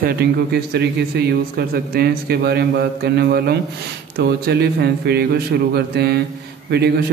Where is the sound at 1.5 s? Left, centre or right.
Right.